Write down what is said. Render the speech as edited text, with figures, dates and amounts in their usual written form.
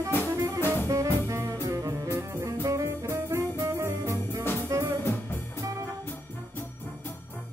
(no speech)